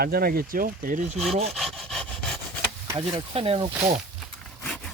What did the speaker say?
안전하겠죠? 자, 이런 식으로 가지를 펴내놓고.